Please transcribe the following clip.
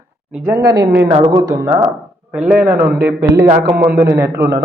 నిజంగా నేను నిన్ను అడుగుతున్నా, పెళ్ళైన నుండి పెళ్ళి కాకముందు నేను ఎట్లున్నాను?